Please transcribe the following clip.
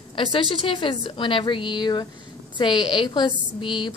Associative is whenever you say A plus B.